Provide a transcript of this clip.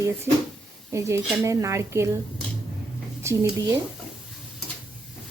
দিয়েছি। এই যে এখানে নারকেল চিনি দিয়ে।